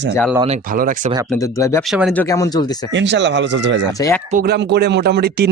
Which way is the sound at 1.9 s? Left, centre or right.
Centre.